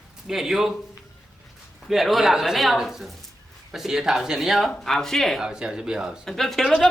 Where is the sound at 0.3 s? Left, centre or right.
Centre.